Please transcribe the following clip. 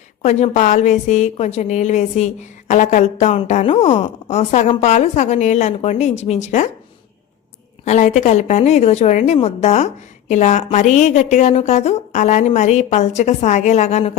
కొంచెం పాలు వేసి కొంచెం నీళ్ళు వేసి అలా కలుపుతూ ఉంటాను. సగం పాలు సగం నీళ్ళు అనుకోండి ఇంచుమించుగా. అలా అయితే కలిపాను. ఇదిగో చూడండి, ముద్ద ఇలా మరీ గట్టిగాను కాదు, అలాని మరీ పల్చగా సాగేలాగాను.